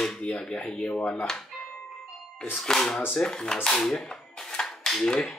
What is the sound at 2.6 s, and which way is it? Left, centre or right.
Speech, centre.